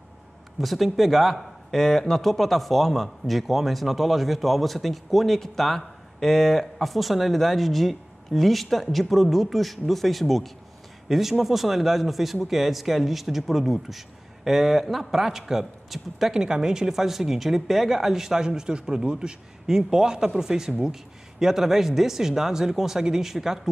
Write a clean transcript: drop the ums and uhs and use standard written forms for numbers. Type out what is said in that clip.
Você tem que pegar na tua plataforma de e-commerce, na tua loja virtual, você tem que conectar a funcionalidade de lista de produtos do Facebook. Existe uma funcionalidade no Facebook Ads que é a lista de produtos. Na prática, tipo, tecnicamente, ele faz o seguinte: ele pega a listagem dos teus produtos e importa para o Facebook e através desses dados ele consegue identificar tudo.